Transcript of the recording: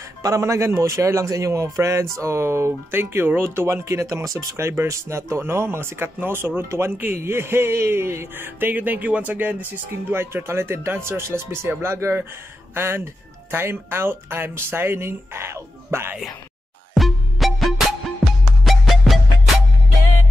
Para managan mo, share lang sa inyong mga friends. O thank you, road to 1K na ta mga subscribers na to, no? Mga sikat, no? So road to 1K. Yay! Thank you, thank you once again. This is King Dwight, your talented dancer slash Bisaya vlogger. And time out, I'm signing out. Bye.